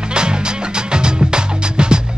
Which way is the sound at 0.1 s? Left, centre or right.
Right.